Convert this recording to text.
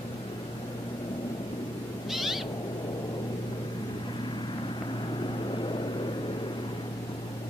(no speech)